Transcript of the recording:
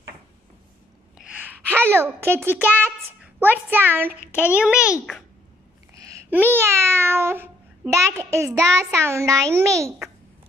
Hello, kitty cat. What sound can you make? Meow. That is the sound I make.